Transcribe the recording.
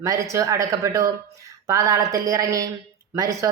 മരിച്ചു, അടക്കപ്പെട്ടു, പാതാളത്തിൽ ഇറങ്ങി, മരിച്ചവർ.